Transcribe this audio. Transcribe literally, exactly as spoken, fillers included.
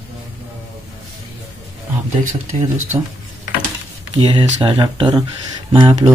आप देख सकते हैं दोस्तों, ये है इसका एडाप्टर। मैं आप लोग।